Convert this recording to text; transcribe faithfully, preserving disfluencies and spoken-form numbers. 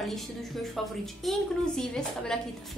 Lista dos meus favoritos. Inclusive, esse cabelo aqui tá.